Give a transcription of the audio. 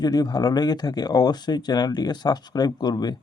যদি ভালো লেগে থাকে, অবশ্যই চ্যানেলটিকে সাবস্ক্রাইব করবে।